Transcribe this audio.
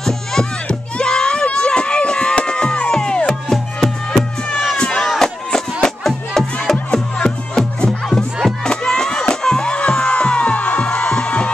Go, Jamie!